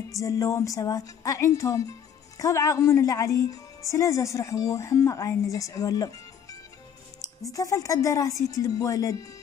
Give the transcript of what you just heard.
ዘለዎም ሰባት ኣዒንቶም ካብ ዓቕሙ ንላዕሊ ስለ ዘስርሕዎ ሕማቕ ዓይኒ ዘስዕበሎም። ዝተፈልጠት ደራሲት ልብወለድ።